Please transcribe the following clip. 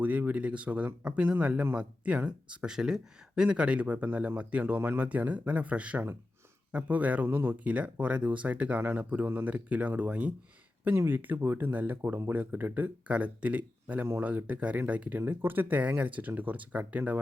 പുതിയ വീഡിയോയിലേക്ക് സ്വാഗതം. അപ്പോൾ ഇന്ന് നല്ല മത്തിയാണ് സ്പെഷ്യൽ. ഇന്ന് കടയിൽ പോയപ്പോൾ നല്ല മത്തിയുണ്ട്, ഒമാൻ മത്തിയാണ്, നല്ല ഫ്രഷാണ്. അപ്പോൾ വേറെ ഒന്നും നോക്കിയില്ല, കുറേ ദിവസമായിട്ട് കാണാണ്. അപ്പോൾ ഒരു 1.5 കിലോ അങ്ങോട്ട് വാങ്ങി. അപ്പോൾ ഞാൻ വീട്ടിൽ പോയിട്ട് നല്ല കുടംപുളിയൊക്കെ ഇട്ടിട്ട് കലത്തിൽ നല്ല മുളകിട്ട് കറി ഉണ്ടാക്കിയിട്ടുണ്ട്. കുറച്ച് തേങ്ങ അരച്ചിട്ടുണ്ട്, കുറച്ച് കട്ടി ഉണ്ടാവാൻ.